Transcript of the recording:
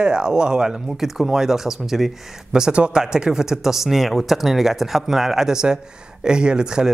الله اعلم، ممكن تكون وايد ارخص من كذي، بس أتوقع تكلفة التصنيع والتقنية اللي قاعد تنحط من على العدسة هي اللي تخلي.